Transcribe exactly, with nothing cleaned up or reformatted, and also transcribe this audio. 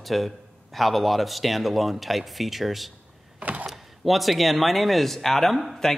to have a lot of standalone type features. Once again, my name is Adam. Thank